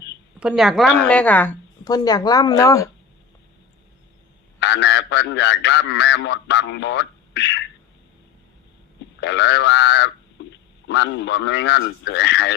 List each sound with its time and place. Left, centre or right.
0.3 s a woman's voice: centre
4.6 s a man's voice: left
9.2 s a man's voice: left